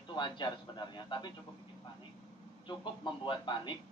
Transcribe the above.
Itu wajar sebenarnya, tapi cukup bikin panik, cukup membuat panik.